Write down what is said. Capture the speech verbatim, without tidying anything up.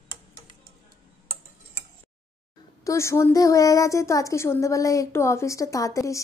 তো সন্ধে হয়ে গেছে, তো আজকে সন্ধেবেলায় একটু অফিসটা তাড়াতাড়ি।